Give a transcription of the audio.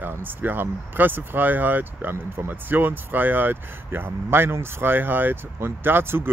Ernst. Wir haben Pressefreiheit, wir haben Informationsfreiheit, wir haben Meinungsfreiheit und dazu